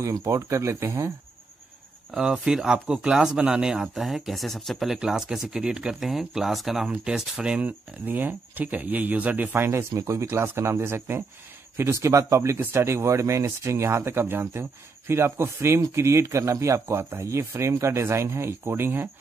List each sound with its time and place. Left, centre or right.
0.0 s speech: right
2.0 s speech: centre
8.0 s speech: right